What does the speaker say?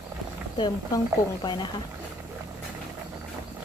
เติมเครื่องปรุงไปนะคะ